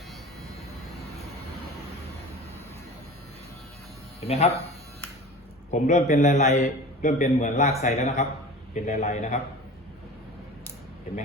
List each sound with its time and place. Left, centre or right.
4.3 s a man's voice: left
5.7 s a man's voice: left